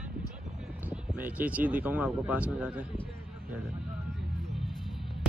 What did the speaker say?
मैं एक ही चीज़ दिखाऊंगा आपको पास में जाकर। ये देखो।